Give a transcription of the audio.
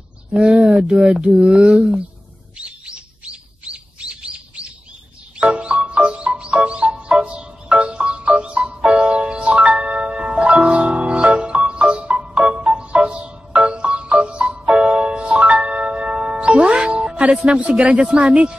Aduh, aduh. Wah, ada senam kesegaran jasmani.